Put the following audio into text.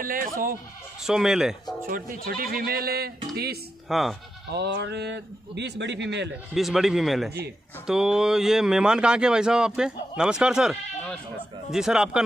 100 100 mail है। छोटी छोटी फीमेल है 30। हाँ। और 20 बड़ी फीमेल है। 20 बड़ी फीमेल है जी। तो ये मेहमान कहाँ के भाई साहब आपके? नमस्कार सर। नमस्कार जी सर, आपका।